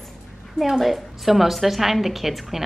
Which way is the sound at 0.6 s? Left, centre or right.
Centre.